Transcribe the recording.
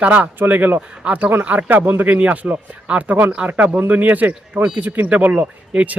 তারা চলে গেল। আর তখন আরেকটা বন্ধুকে নিয়ে আসলো। আর তখন আরেকটা বন্ধু নিয়ে এসে তখন কিছু কিনতে বললো। এই।